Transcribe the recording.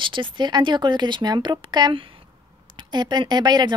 Jeszcze z tych Antihokolów kiedyś miałam próbkę. Byredo.